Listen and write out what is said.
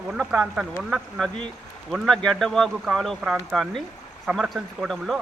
ఉన్న ప్రాంతాన్ని, ఉన్న నది, ఉన్న గెడ్డవాగు కాలువ ప్రాంతాన్ని సంరక్షించుకోవడంలో